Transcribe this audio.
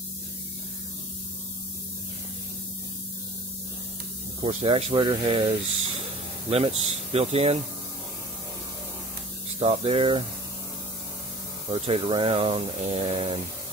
Of course, the actuator has limits built in. Stop there, rotate around, and